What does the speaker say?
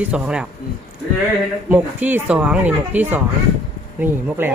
ที่สองแล้ว หมกที่สองนี่หมกที่สอง นี่หมกแรก